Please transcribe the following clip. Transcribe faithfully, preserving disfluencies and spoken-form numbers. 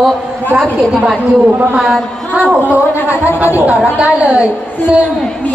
รับเกียรติบัตรอยู่ประมาณ ห้าหก โต๊ะนะคะ ท่านก็ติดต่อรับได้เลย ซึ่งมี